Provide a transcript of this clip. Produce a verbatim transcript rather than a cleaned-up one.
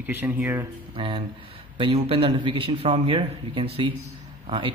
Here, and when you open the notification from here, you can see uh, it.